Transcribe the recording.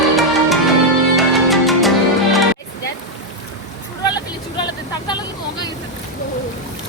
ഞാൻ ചൂടുവെള്ളത്തിൽ, തണുത്തവെള്ളത്തിൽ നോക്കാൻ.